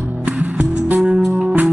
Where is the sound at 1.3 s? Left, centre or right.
Centre.